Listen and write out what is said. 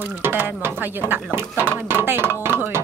មែនតើហ្មងហើយយើងដាក់លខ្ទឹមហើយម្ទេសអូយ។